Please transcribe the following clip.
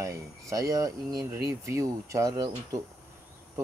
Saya ingin review cara untuk.